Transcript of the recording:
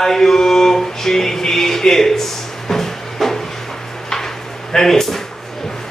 I, you, she, he, it's. Henny.